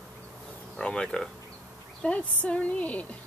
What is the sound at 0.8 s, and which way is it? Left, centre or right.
A woman's voice, centre.